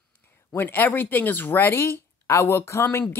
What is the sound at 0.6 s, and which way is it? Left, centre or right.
Speech, left.